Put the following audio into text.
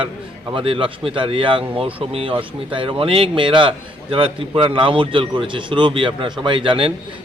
আমাদের লক্ষ্মিতা রিয়াং, মৌসুমী, অস্মিতা, এরকম অনেক মেয়েরা যারা ত্রিপুরার নাম উজ্জ্বল করেছে। সুরভি আপনারা সবাই জানেন।